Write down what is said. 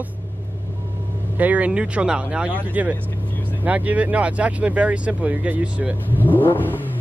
Okay, you're in neutral now. Now you can give it. It's confusing. Now give it. No, it's actually very simple. You get used to it.